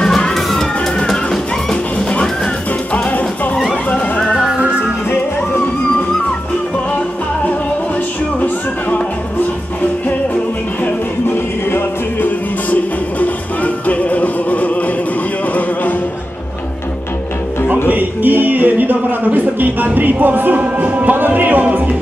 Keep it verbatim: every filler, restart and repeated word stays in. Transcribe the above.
I thought that I was in heaven, but I was sure surprised. Heaven help me, I didn't see the devil in your eyes. Окей, і відеооператор виставки Андрій Повзун. Пан Андрій, оплески.